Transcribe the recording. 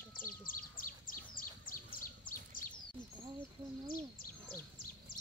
Để thôi.